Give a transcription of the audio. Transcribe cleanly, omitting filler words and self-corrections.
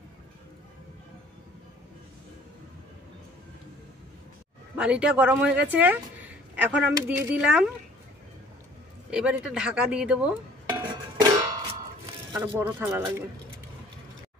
বালিটা গরম হয়ে গেছে, এখন আমি দিয়ে দিলাম। এবার এটা ঢাকা দিয়ে দেবো, আর বড় থালা লাগবে।